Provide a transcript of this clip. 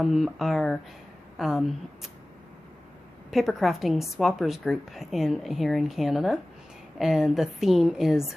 Our Papercrafting Swappers group here in Canada, and the theme is